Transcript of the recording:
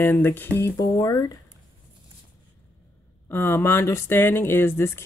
And the keyboard. My understanding is this